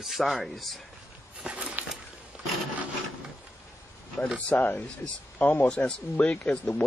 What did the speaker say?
Size. By the size, it's almost as big as the